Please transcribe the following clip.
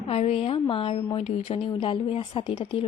আৰু এয়া মা আৰু মই দুয়োজনী ওলালোঁ, এয়া ছাতি তাতি।